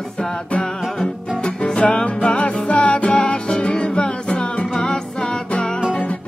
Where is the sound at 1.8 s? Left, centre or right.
Left.